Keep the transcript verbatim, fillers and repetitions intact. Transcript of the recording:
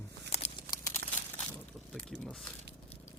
От, от такі в нас.